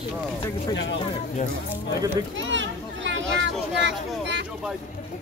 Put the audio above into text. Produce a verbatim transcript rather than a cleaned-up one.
Take a picture. Yes. Take a picture.